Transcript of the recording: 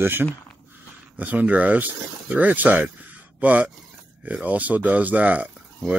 This one drives the right side, but it also does that.